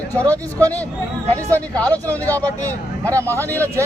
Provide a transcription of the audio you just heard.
చొరవ తీసుకొని కనీసం నీకు ఆలోచన ఉంది కాబట్టి మరి ఆ మహనీయుల.